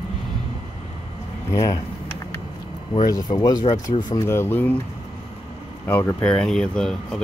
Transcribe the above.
Yeah. Whereas if it was rubbed through from the loom, I would repair any of the other